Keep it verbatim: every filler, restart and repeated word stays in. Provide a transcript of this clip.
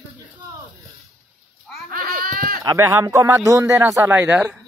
अबे हमको मत धुन देना साला इधर।